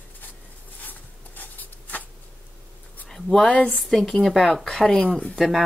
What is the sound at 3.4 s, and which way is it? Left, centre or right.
Speech, left.